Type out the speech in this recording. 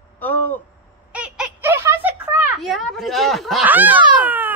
Oh. It has a crack. Yeah, but it didn't break.